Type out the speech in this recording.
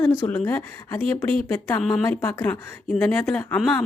சொல்லுங்கள். அது எப்படி பெத்த அம்மா மாதிரி பார்க்குறான். இந்த நேரத்தில் அம்மா.